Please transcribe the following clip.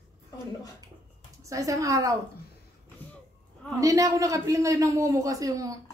Oh no. Sa isang araw. Hindi na ako nakabili ngayon ng momo kasi yung